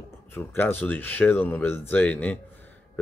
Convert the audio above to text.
Sul caso di Sharon Verzeni.